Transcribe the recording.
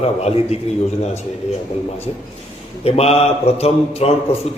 વાલી દીકરી યોજના છે એ અમલમાં છે. એમાં પ્રથમ ત્રણ પ્રસૂતિ.